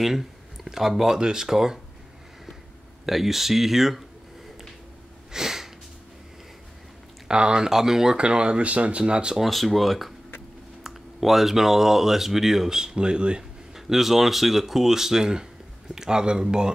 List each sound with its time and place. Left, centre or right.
0.7 s speech: centre
3.1 s speech: centre
5.3 s sniff: centre
7.2 s speech: right
8.2 s speech: right
9.4 s speech: centre; by 13.4 s right
13.4 s speech: centre